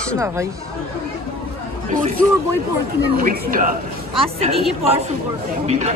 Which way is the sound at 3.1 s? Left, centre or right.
Right.